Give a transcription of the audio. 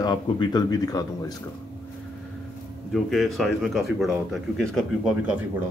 आपको बीटल भी दिखा दूंगा इसका, जो कि साइज़ में काफ़ी बड़ा होता है, क्योंकि इसका प्यूपा भी काफ़ी बड़ा।